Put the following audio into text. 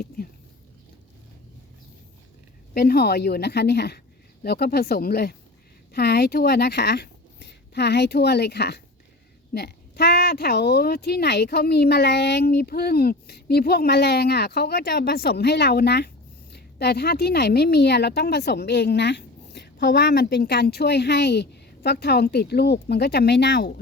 เป็นห่ออยู่นะคะนี่ค่ะเราก็ผสมเลย ทาให้ทั่วนะคะ ทาให้ทั่วเลยค่ะ เนี่ยถ้าแถวที่ไหนเขามีแมลงมีผึ้งมีพวกแมลงอ่ะเขาก็จะผสมให้เรานะ แต่ถ้าที่ไหนไม่มีอ่ะเราต้องผสมเองนะ เพราะว่ามันเป็นการช่วยให้ฟักทองติดลูกมันก็จะไม่เน่า